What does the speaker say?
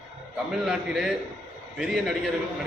தமிழ்நாட்டிலே பெரிய நடிகர்கள்.